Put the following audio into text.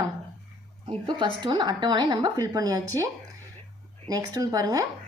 இப்போ first one அட்டவணை நம்ம ஃபில் பண்ணியாச்சு. நெக்ஸ்ட் ஒன் பாருங்கள்.